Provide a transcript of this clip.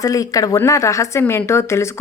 అసలు ఇక్కడ ఉన్న రహస్యం ఏంటో తెలుసుకో.